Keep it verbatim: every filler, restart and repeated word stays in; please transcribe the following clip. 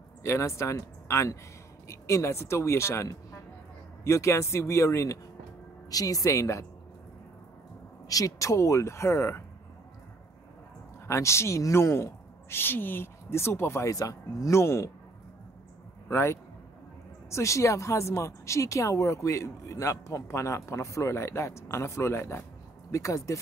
You understand? And in that situation, you can see wherein she's saying that she told her, and she know, she, the supervisor, know, right? So she have asthma. She can't work with not on a, on a floor like that, on a floor like that, because definitely.